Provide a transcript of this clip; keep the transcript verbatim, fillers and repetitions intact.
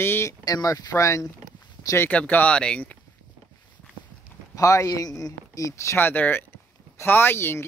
Me and my friend Jacob Godding pieing each other, pieing.